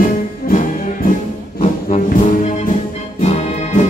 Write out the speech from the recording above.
(no speech)